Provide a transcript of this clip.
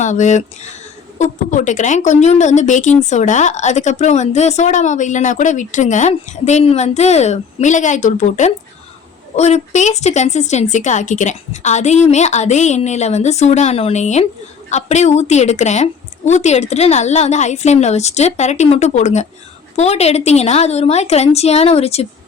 மாவு, உப்பு போட்டுக்கிறேன். கொஞ்சோண்டு வந்து பேக்கிங் சோடா, அதுக்கப்புறம் வந்து சோடா மாவு இல்லைனா கூட விட்டுருங்க. தென் வந்து மிளகாய் தூள் போட்டு ஒரு பேஸ்ட்டு கன்சிஸ்டன்சிக்கு ஆக்கிக்கிறேன். அதையுமே அதே எண்ணெயில் வந்து சூடானோடனே அப்படியே ஊற்றி எடுக்கிறேன். ஊற்றி எடுத்துகிட்டு நல்லா வந்து ஹை ஃப்ளேமில் வச்சுட்டு பெரட்டி மட்டும் போடுங்க. போட்டு எடுத்தீங்கன்னா அது ஒரு மாதிரி க்ரன்ச்சியான ஒரு சிப்.